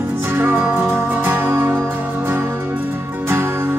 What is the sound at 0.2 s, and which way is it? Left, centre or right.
Music, right.